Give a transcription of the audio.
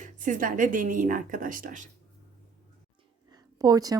Sizler de deneyin arkadaşlar. Poğaçamı.